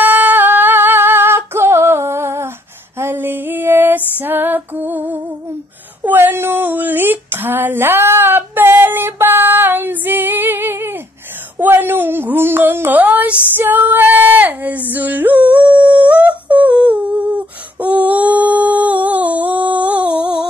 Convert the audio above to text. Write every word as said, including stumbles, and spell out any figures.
Lakho aliyehla kum, wena ulixhala belibanzi, wena ungungqongqoshe wezulu.